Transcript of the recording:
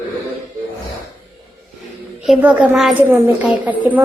हे बघा, माझी मम्मी काय करते.